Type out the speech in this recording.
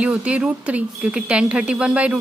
होती है √3, क्योंकि tan 31 by